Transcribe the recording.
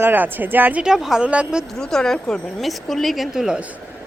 আছে, যার যেটা ভালো লাগবে দ্রুত অর্ডার করবেন, মিস করলেই কিন্তু লস।